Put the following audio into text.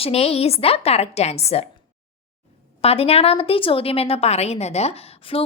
Option A is the correct answer. 16-ാമത്തെ ചോദ്യം എന്ന് പറയുന്നത്, ഫ്ലൂ.